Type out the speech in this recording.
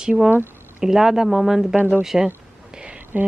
I lada moment będą się